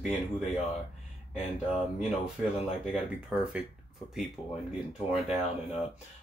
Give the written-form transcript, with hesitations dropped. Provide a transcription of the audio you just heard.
Being who they are and, you know, feeling like they got to be perfect for people and getting torn down. And